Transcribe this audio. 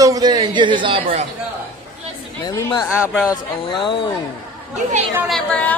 Over there and get his eyebrow. Man, leave my eyebrows alone. You hate on that brow.